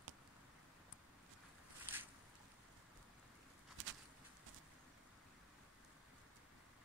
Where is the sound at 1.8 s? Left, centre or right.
Centre.